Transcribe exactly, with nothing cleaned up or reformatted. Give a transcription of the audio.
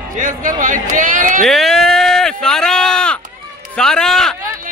ए सारा सारा.